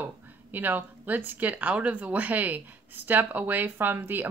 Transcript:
You know, let's get out of the way. Step away from the